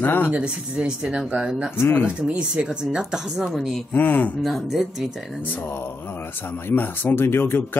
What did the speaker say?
みんなで節電してなんか使わなくてもいい生活になったはずなのに、なんでってみたいなね。そう。だからさ、まあ今本当に両極化。